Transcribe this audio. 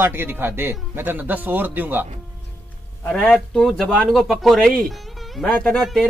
बांट के दिखा दे, मैं तन्ने 10 और दूंगा। अरे तू जबान को पक्को रही, मैं तन्ने तेरे